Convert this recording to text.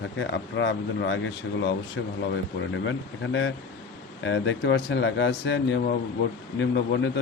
থাকে, আপনারা আবেদনের আগে সেগুলো অবশ্যই ভালোভাবে পড়ে নেবেন। এখানে দেখতে পাচ্ছেন লেখা আছে, নিম্নবর্ণিত।